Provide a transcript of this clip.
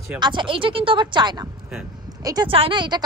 আচ্ছা, এইটা কিন্তু আবার চায়না। হ্যাঁ, এটা চায়না, এটা।